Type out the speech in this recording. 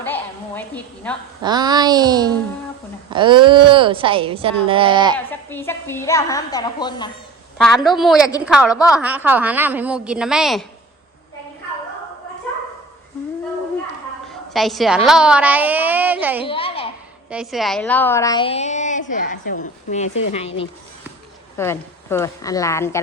ได้หมูไอทิศอีเนาะ ไอ้ พุ่นน่ะ เออ ใส่ไปซั่นแหละ แล้วสักปีสักปีแล้วห้ามแต่ละคนนะ ถามดูหมู่อยากกินข้าวแล้วบ่ หาข้าวหาน้ำให้หมู่กินนะแม่ ใส่เสื้อหล่อได้ ใส่ เชื้อแหละ ใส่เสื้อไอ้หล่อได้ เสื้อส่งแม่ซื้อให้นี่ เพิ่น อันหลานก็